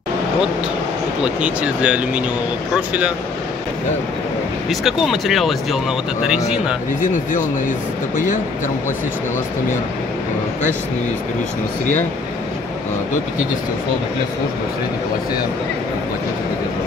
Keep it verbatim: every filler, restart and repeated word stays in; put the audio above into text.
Вот уплотнитель для алюминиевого профиля. Да. Из какого материала сделана вот эта резина? Резина сделана из Т П Е, термопластичный эластомер, качественный, из первичного сырья, до пятидесяти условных лет службы в средней полосе уплотнитель выдерживает.